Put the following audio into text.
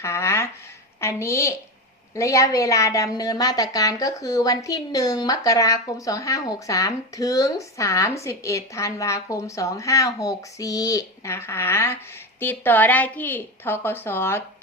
คะ อันนี้ ระยะเวลาดำเนินมาตรการก็คือวันที่ 1 มกราคม 2563 ถึง 31 ธันวาคม 2564 นะคะ ติดต่อได้ที่ธกส.